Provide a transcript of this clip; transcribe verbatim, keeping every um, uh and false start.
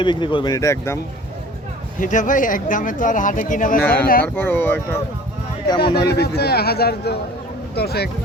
বিক্রি করবেন এটা একদম? এটা ভাই একদমে তো আর হাটে কিনা না, বেচা হয় না। তারপরও একটা কেমন হলে বিক্রি করবেন? হাজার দশেক।